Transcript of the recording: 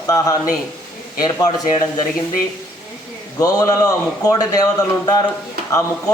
సప్తాహాన్ని ఏర్పాటు చేయడం జరిగింది. గోవులలో ముక్కోటి దేవతలు ఉంటారు. ఆ ముక్కోటి